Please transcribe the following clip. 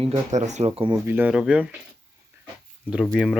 Teraz lokomobile robię. Zrobiłem.